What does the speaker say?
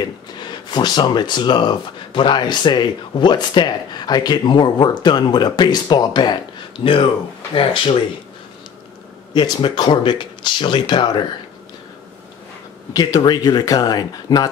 For some it's love, but I say, what's that? I get more work done with a baseball bat. No, actually, it's McCormick chili powder. Get the regular kind, not